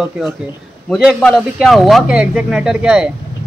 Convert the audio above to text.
Okay okay. मुझे एक बार अभी क्या हुआ, क्या एग्जैक्ट मैटर क्या है?